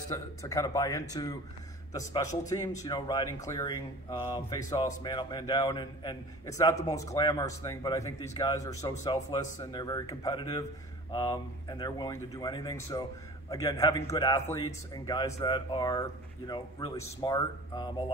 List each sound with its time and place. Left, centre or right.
0.1 s speech: centre